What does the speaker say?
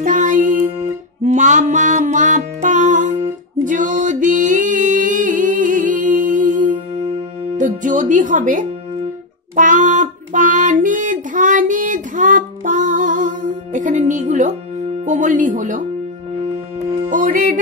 তাই মামা মা পা যদি, তো যদি হবে পা পা নি ধা নি ধা পা, এখানে নিগুলো কোমল নি হলো। ওরে।